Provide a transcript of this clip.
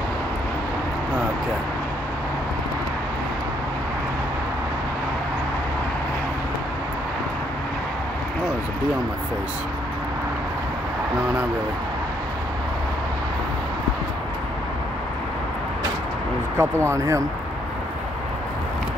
Okay. Oh, there's a bee on my face. No, not really. There's a couple on him.